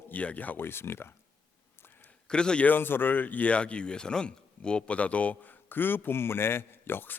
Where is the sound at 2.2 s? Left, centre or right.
Centre.